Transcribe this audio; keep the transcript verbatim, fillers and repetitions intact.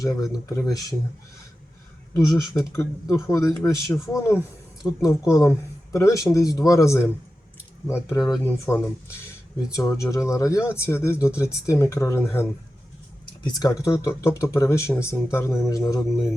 Вже видно перевищення. Дуже швидко доходить вище фону. Тут навколо перевищення десь в два рази над природнім фоном від цього джерела радіації, десь до тридцяти мікрорентген підскак, тобто, тобто перевищення санітарної міжнародної.